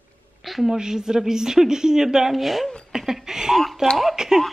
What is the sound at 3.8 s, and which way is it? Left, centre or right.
Speech, centre.